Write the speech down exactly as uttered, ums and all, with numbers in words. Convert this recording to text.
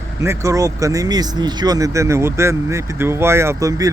Ні коробка, ні міст, нічого ніде не гуде, не підбиває автомобіль.